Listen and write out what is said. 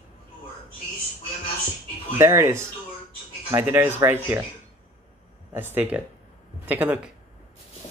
There it is. My dinner is right here. Let's take it. Take a look.